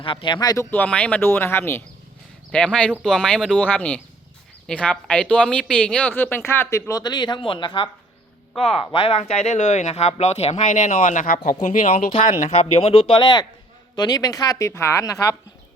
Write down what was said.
ครับแถมให้ทุกตัวไหมมาดูนะครับนี่ แถมให้ทุกตัวไหมมาดูครับนี่ นี่ครับไอตัวมีปีกนี่ก็คือเป็นค่าติดโรตารี่ทั้งหมดนะครับ ก็ไว้วางใจได้เลยนะครับ เราแถมให้แน่นอนนะครับ ขอบคุณพี่น้องทุกท่านนะครับ เดี๋ยวมาดูตัวแรก ตัวนี้เป็นค่าติดผานนะครับ